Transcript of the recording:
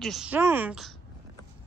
Interessant.